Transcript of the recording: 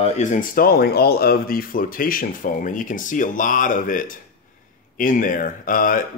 Is installing all of the flotation foam, and you can see a lot of it in there.